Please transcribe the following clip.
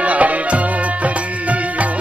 लारे डोकरी।